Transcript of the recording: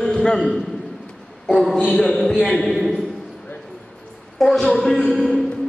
Même, on vivait bien. Aujourd'hui,